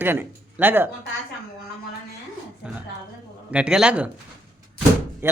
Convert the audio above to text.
కానీ లాగు, గట్టిగా లాగు.